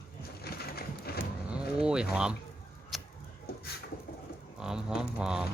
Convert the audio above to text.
โอ้ยหอม หอมหอมหอม